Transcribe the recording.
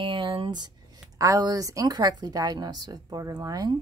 And I was incorrectly diagnosed with borderline.